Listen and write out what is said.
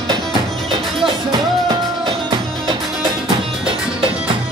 يا سلام.